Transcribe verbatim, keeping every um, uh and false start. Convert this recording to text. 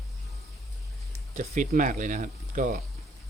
จะฟิตมากเลยนะครับ ก็